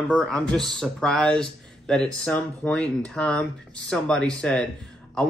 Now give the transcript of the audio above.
I'm just surprised that at some point in time somebody said, I